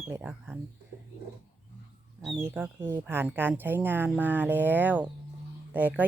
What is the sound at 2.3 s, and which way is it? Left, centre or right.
Speech, centre.